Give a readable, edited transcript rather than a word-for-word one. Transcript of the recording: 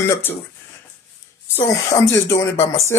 Up to it. So I'm just doing it by myself.